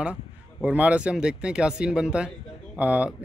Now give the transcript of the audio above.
ओरमाड़ा से हम देखते हैं क्या सीन बनता है।